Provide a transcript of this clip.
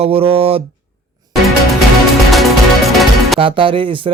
অবরোধ। কাতারে।